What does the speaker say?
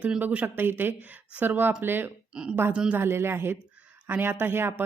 तुम्ही बघू शकता इथे सर्व आपले भाजून झालेले आहेत आणि आता हे आपण.